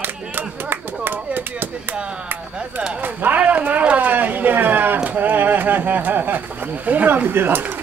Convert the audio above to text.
前だ前だ、いいね。ホームラン見てた。